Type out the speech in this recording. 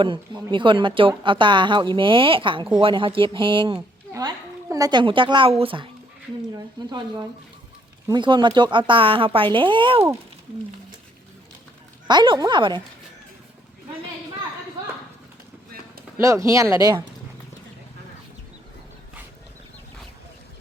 มีคนมาจกเอาตาเฮาอีแม่ ข้างครัวนี่ เฮาเจ็บแฮง มันได้จั่งฮู้จักเล่าซะ เงินอยู่เลย เงินทอนอยู่เลย มีคนมาจกเอาตาเฮาไปแล้ว ไปลูก เมือบัดนี้ เลิกเฮียนแล้วเด้